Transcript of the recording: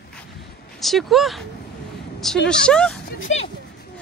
Tu quoi? Tu le chat?